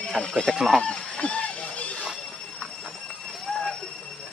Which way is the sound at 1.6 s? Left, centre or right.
Left.